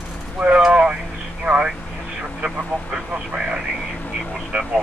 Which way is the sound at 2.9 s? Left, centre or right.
Right.